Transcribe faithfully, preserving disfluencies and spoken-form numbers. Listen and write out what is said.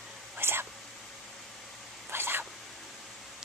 What's up? What's up?